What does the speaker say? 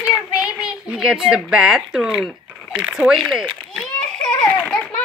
Your baby. He gets the bathroom, the toilet. Yeah, that's my.